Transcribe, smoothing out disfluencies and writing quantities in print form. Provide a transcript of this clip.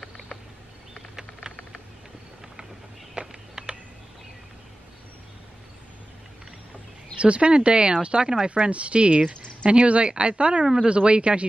So it's been a day, and I was talking to my friend Steve, and he was like, I thought I remember there's a way you can actually